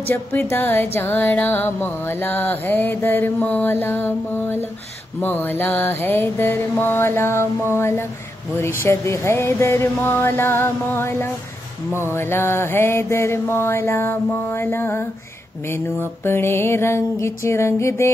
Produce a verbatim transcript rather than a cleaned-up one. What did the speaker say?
जपदा जाना। मौला हैदर मौला मौला मौला हैदर मौला मौला मुर्शद हैदर मौला मौला मौला हैदर मौला मौला। मैनू अपने रंग च रंग दे।